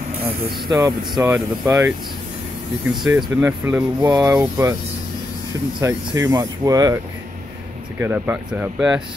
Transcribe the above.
As the starboard side of the boat, you can see it's been left for a little while, but shouldn't take too much work to get her back to her best.